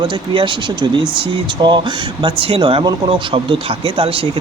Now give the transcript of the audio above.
যে ক্রিয়ার শেষে যদি ছি, ছ বা ছেন এমন কোনো শব্দ থাকে তাহলে সেক্ষেত্রে।